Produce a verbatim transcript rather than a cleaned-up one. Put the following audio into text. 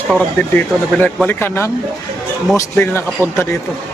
Restaurant din dito na binalik-balikan ng mostly na nakapunta dito.